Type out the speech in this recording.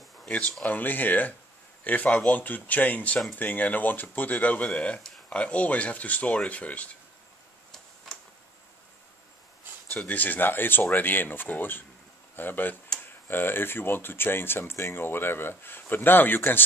It's only here. If I want to change something and I want to put it over there, I always have to store it first. So this is now, it's already in, of course, but if you want to change something or whatever. But now you can